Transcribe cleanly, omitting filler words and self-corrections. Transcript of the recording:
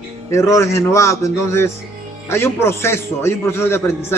Errores de novato. Entonces, hay un proceso de aprendizaje.